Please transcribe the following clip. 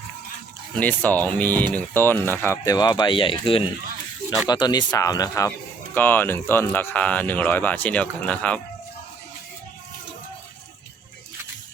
ต้นที่สองมีหนึ่งต้นนะครับ แต่ว่าใบใหญ่ขึ้น แล้วก็ต้นที่สามนะครับ ก็หนึ่งต้นราคา100 บาทเช่นเดียวกันนะครับ